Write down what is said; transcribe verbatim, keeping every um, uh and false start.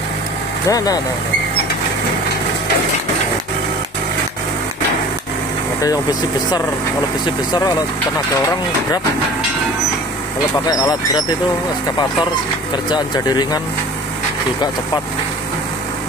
Nah, nah, nah, nah. Ada yang besi besar, kalau besi besar, kalau tenaga orang berat. Kalau pakai alat berat itu eskavator, kerjaan jadi ringan, juga cepat.